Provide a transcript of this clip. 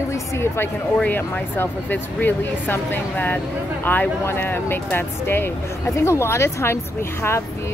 Really see if I can orient myself, if it's really something that I want to make that stay. I think a lot of times we have